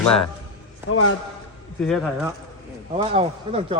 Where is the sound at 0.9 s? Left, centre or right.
Left.